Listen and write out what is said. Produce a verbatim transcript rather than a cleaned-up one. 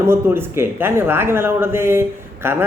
అనుమతుడి scale. కానీ రాగం ఎలా ఉంటుంది? కర్ణాటక.